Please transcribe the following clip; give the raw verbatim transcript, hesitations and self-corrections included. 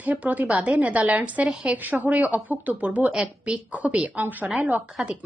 প্রতিবাদে নেদারল্যান্ডসের হেগ শহরে অভূতপূর্ব এক বিক্ষোভে অংশ নেয় লক্ষাধিক।